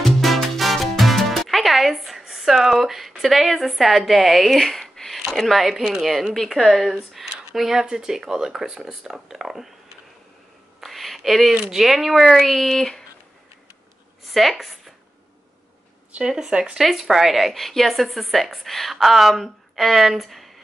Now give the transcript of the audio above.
Hi guys! So today is a sad day, in my opinion, because we have to take all the Christmas stuff down. It is January 6th? Today the 6th? Today's Friday. Yes, it's the 6th. And